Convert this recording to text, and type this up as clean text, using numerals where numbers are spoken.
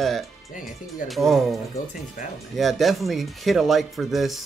Dang, I think we gotta do a Gotenks battle, man. Yeah, definitely hit a like for this.